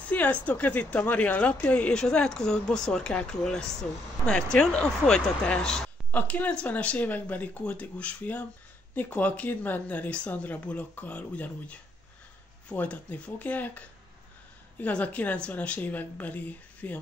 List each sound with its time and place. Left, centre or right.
0.1 s speech: left
6.1 s speech: left